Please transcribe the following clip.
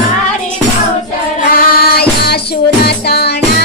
મારી બહુચરા. સુરતણા.